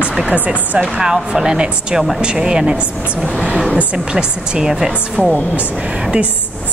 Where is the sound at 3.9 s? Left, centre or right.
Centre.